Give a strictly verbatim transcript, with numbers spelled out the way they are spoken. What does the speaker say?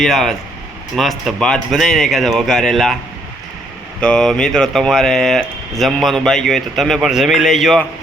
પીળા મસ્ત ભાત બનાવી નાખ્યા છે વઘારેલા. તો મિત્રો, તમારે જમવાનું બાકી હોય તો તમે પણ જમી લેજો.